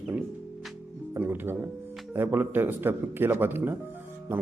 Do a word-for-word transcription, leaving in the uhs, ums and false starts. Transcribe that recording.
பண்ணி பண்ணி கொடுத்துருக்காங்க. அதே போல் ஸ்டெப்பு கீழே பார்த்தீங்கன்னா.